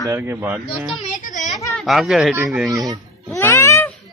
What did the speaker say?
डर के भाग गए। दोस्तों, मैं तो गया था। आप क्या रेटिंग देंगे? मैं।